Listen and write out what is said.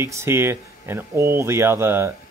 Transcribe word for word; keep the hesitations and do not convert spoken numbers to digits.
Here and all the other.